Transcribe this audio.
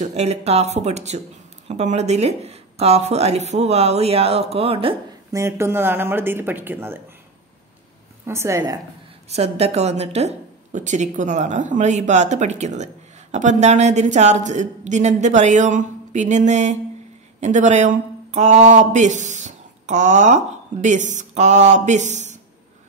അതിൽ കാഫ് പഠിച്ചു. അപ്പം നമ്മളിതിൽ കാഫ്, അലിഫ്, വാവ്, യാ ഒക്കെ കൊണ്ട് നീട്ടുന്നതാണ് നമ്മളിതിൽ പഠിക്കുന്നത്. മനസ്സിലായില്ലേ? ശ്രദ്ധയൊക്കെ വന്നിട്ട് ഉച്ചരിക്കുന്നതാണ് നമ്മൾ ഈ ഭാഗത്ത് പഠിക്കുന്നത്. അപ്പം എന്താണ് ഇതിന് ചാർജ്? ഇതിനെന്ത് പറയും? പിന്നെ എന്ത് പറയും? കാബിസ്, കാബിസ്, കാബിസ്.